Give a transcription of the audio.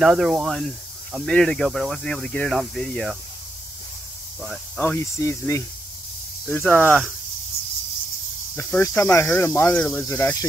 Another one a minute ago, but I wasn't able to get it on video. But, oh, he sees me. There's the first time I heard a monitor lizard, I actually